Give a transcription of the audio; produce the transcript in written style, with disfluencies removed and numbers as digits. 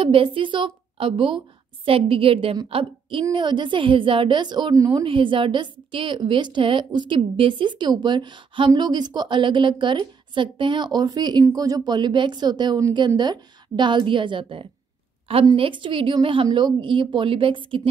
Basis of above segregate them. अब इन जैसे hazardous और नॉन हेजार्डस के वेस्ट है उसके बेसिस के ऊपर हम लोग इसको अलग अलग कर सकते हैं और फिर इनको जो पॉलीबैग्स होते हैं उनके अंदर डाल दिया जाता है। अब नेक्स्ट वीडियो में हम लोग ये पॉलीबैग्स कितने